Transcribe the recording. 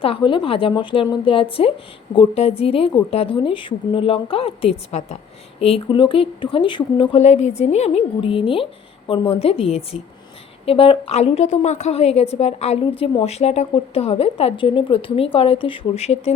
তাহলে ভাজা মশলার মধ্যে আছে গোটা জিরে, গোটা ধনে, শুকনো লঙ্কা আর তেজপাতা। এইগুলোকে একটুখানি শুকনো খোলায় ভেজে নিয়ে আমি গুঁড়িয়ে নিয়ে ওর মধ্যে দিয়েছি। এবার আলুটা তো মাখা হয়ে গেছে, এবার আলুর যে মশলাটা করতে হবে তার জন্য প্রথমেই কড়াইতে সর্ষের তেল।